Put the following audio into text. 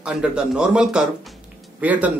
under the normal curve, where the